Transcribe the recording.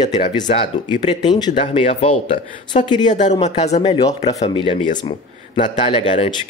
Ter avisado e pretende dar meia volta. Só queria dar uma casa melhor para a família mesmo. Natália garante.